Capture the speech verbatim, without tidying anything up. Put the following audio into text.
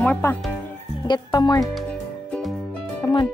More pa. Get pa more. Come on.